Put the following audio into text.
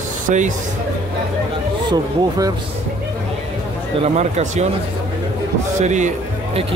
6 subwoofers de la marca Sion, serie X.